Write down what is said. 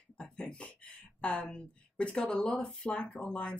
I think, which got a lot of flack online.